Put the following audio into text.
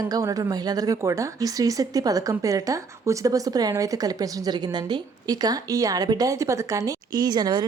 ఉన్నటువంటి మహిళలందరికీ కూడా ఈ స్త్రీశక్తి పథకం పేరిట ఉచిత బస్సు ప్రయాణం అయితే కల్పించడం జరిగిందండి. ఇక ఈ ఆడబిడ్డ నిధి పథకాన్ని ఈ జనవరి